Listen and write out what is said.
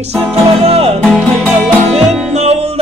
Қалаған қай қала мен ауылда.